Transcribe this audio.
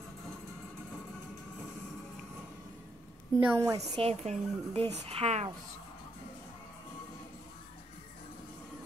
No one's safe in this house.